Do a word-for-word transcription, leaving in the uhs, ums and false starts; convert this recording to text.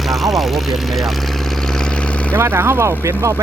ถ้าเฮาเว้าบ่เป็นเลยครับ แต่ว่าถ้าเฮาเว้าเป็นเว้าไป